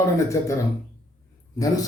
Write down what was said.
நட்சத்திரம் தனுசு.